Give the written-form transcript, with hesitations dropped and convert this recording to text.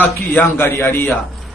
Yanga lialia.